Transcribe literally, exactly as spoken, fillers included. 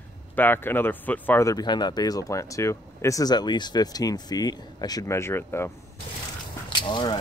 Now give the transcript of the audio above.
Back another foot farther behind that basil plant too. This is at least fifteen feet. I should measure it though. All right.